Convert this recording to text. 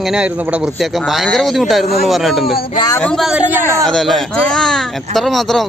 എങ്ങനെയായിരുന്നു ഇവിടെ വൃത്തിയാക്കാൻ? ഭയങ്കര ബുദ്ധിമുട്ടായിരുന്നു എന്ന് പറഞ്ഞിട്ടുണ്ട്. രാവും പകലും ഞങ്ങൾ അതല്ലേ? എത്ര മാത്രം.